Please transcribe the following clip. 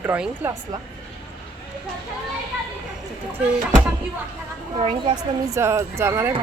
Drawing क्लासला. तर तिथे ड्रॉइंग क्लासला मी जाणार आहे.